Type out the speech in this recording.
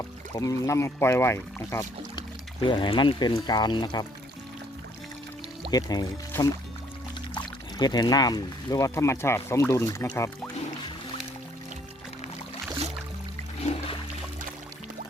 ผมนำมาปล่อยไว้นะครับ เพื่อให้มันเป็นการนะครับ เฮ็ดให้น้ำหรือว่าธรรมชาติสมดุลนะครับ